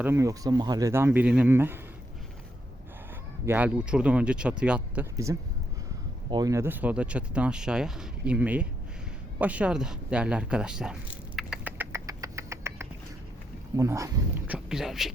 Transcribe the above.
Mı yoksa mahalleden birinin mi? Geldi, uçurdum, önce çatıya attı bizim. Oynadı, sonra da çatıdan aşağıya inmeyi başardı değerli arkadaşlarım. Bunu çok güzel bir şekilde.